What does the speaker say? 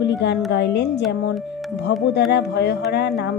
গান গাইলেন, যেমন ভবদ্বারা ভয়হরা নাম।